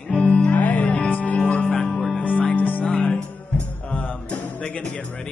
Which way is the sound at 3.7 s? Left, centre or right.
Left.